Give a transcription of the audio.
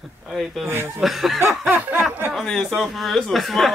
I ate that last one. I mean, so for real, it's a small.